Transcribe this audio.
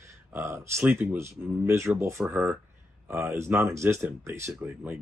Sleeping was miserable for her. Is non-existent, basically. My